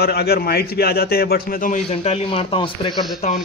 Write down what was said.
और अगर माइट्स भी आ जाते हैं बर्ड्स में तो मैं जंटाली मारता हूँ, स्प्रे कर देता हूँ।